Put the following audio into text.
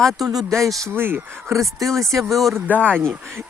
Багато людей йшли, хрестилися в Іордані.